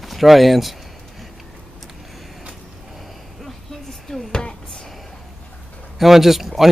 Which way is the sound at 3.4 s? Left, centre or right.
Centre.